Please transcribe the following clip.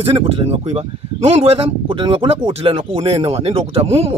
Nĩ kũtilanw'a kwĩva? Nũndũ etha kũtilanw'a kũla kũũtilanw'a kũũneenewa nĩ Doctor Mumo.